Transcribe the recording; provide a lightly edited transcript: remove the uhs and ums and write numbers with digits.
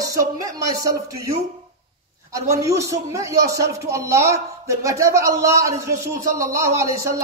Submit myself to you. And when you submit yourself to Allah, then whatever Allah and His Rasul sallallahu alayhi wa sallam.